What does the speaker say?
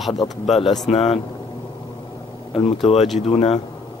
أحد أطباء الأسنان المتواجدون.